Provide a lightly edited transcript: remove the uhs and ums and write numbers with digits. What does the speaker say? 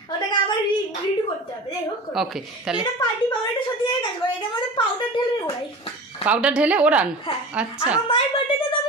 ওটাকে আবার রিডু করতে হবে। যাই হোক। ওকে, তাহলে এটা পার্টি পাউডার, এটা সত্যি কাজ করে। এটার মধ্যে পাউডার ঢেলে ওড়াই। পাউডার ঢেলে ওড়ান? হ্যাঁ। আচ্ছা। আমার মায়ের বার্থডেতে তো।